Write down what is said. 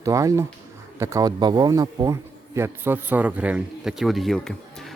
Актуально. Така от бавовна по 540 гривень. Такі от гілки.